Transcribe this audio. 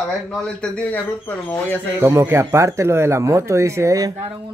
A ver, no le entendí, doña Ruth, pero me voy a hacer. Como que aparte lo de la moto, dice ella.